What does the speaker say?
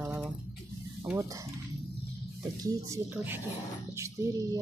Вам. Вот такие цветочки по 4 евро.